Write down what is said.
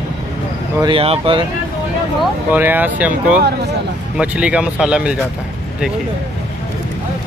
और यहाँ से हमको मछली का मसाला मिल जाता है। देखिए।